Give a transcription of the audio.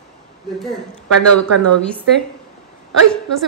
¿De qué? Cuando viste. Ay, no se